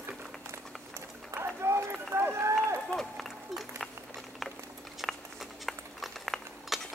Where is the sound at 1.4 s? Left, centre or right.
Right.